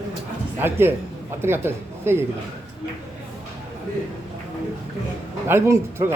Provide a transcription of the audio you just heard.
얇게 왔다리 갔다 세게 그냥. 얇으면 들어가.